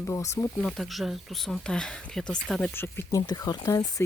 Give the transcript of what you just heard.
Było smutno, także tu są te kwiatostany przekwitniętych hortensji.